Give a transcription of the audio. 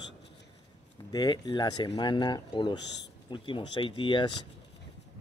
De la semana o los últimos 6 días.